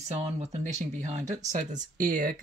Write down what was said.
On with the netting behind it so there's air.